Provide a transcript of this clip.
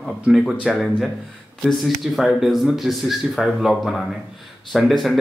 अपने को चैलेंज है 365 डेज में 365 व्लॉग बनाने। Sunday Sunday.